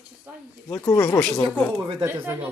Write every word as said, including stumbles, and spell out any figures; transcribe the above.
За яку ви гроші заробляєте? Для кого ви ведете заяву?